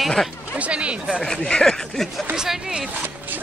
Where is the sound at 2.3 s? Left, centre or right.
Centre.